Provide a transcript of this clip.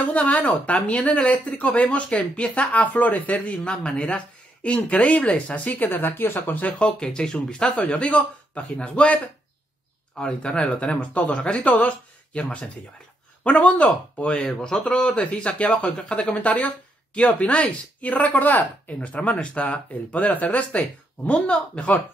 Segunda mano, también en eléctrico vemos que empieza a florecer de unas maneras increíbles. Así que desde aquí os aconsejo que echéis un vistazo, ya os digo, páginas web, ahora internet lo tenemos todos o casi todos, y es más sencillo verlo. Bueno, mundo, pues vosotros decís aquí abajo en caja de comentarios qué opináis. Y recordad, en nuestra mano está el poder hacer de este un mundo mejor.